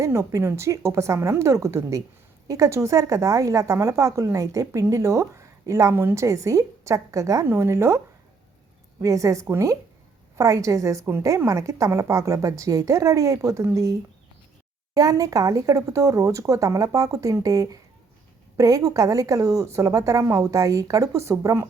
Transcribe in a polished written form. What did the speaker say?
నొప్పి నుంచి ఉపశమనం దొరుకుతుంది. ఇక చూశారు కదా, ఇలా తమలపాకులనైతే పిండిలో ఇలా ముంచేసి చక్కగా నూనెలో వేసేసుకుని ఫ్రై చేసేసుకుంటే మనకి తమలపాకుల బజ్జీ అయితే రెడీ అయిపోతుంది. ఉదయాన్నే ఖాళీ కడుపుతో రోజుకో తమలపాకు తింటే ప్రేగు కదలికలు సులభతరం అవుతాయి, కడుపు శుభ్రం.